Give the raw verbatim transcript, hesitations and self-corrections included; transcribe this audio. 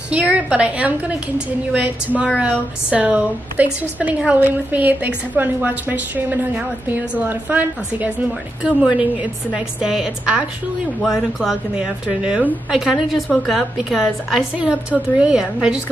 here, but I am gonna continue it tomorrow. So thanks for spending Halloween with me. Thanks to everyone who watched my stream and hung out with me. It was a lot of fun. I'll see you guys in the morning. Good morning. It's the next day. It's actually one o'clock in the afternoon. I kind of just woke up because I stayed up till three A M I just